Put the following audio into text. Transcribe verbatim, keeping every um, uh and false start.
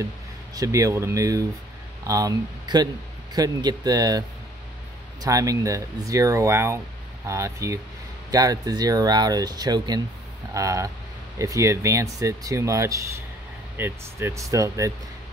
Should be able to move. Um, couldn't couldn't get the timing to zero out. Uh, if you got it to zero out, it was choking. Uh, if you advanced it too much, it's it's still it.